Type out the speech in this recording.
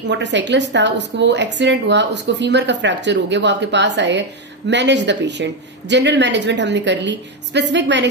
Motorcyclist था, उसको वो एक्सीडेंट हुआ, उसको फीमर का फ्रैक्चर हो गया, वो आपके पास आए, manage the patient, general management हमने कर ली, स्पेसिफिक।